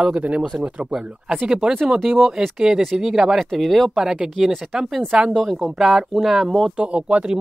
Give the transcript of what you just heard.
Que tenemos en nuestro pueblo. Así que por ese motivo es que decidí grabar este video para que quienes están pensando en comprar una moto o cuatrimoto.